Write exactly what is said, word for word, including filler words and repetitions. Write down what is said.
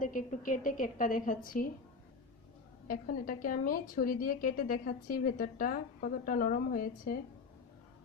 একটু কেটে কেকটা দেখাচ্ছি। এখন এটাকে আমি ছুরি দিয়ে কেটে দেখাচ্ছি ভেতরটা কতটা নরম হয়েছে।